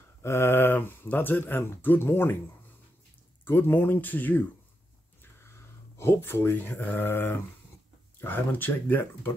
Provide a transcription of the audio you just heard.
That's it, and good morning. Good morning to you. Hopefully, I haven't checked yet, but